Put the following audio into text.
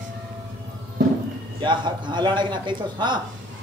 या हक हाँ लाना की ना कही तो हाँ।